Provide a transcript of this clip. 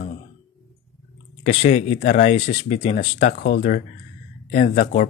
Kasi it arises between a stockholder and the corporation.